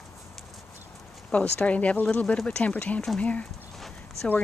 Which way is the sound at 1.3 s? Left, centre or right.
Left.